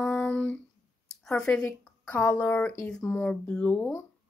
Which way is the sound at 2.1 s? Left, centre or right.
Centre.